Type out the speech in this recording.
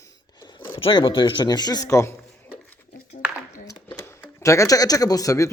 Poczekaj, bo to jeszcze nie wszystko. Jeszcze tutaj. Czekaj, czekaj, czekaj, bo sobie.